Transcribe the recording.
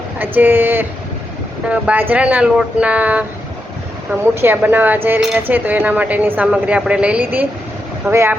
આજે બાજરાના લોટના મુઠિયા બનાવવા જઈ રહ્યા છે, તો એના માટેની સામગ્રી આપણે લઈ લીધી. હવે.